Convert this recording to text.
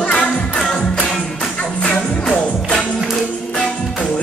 Ông sống 105 tuổi.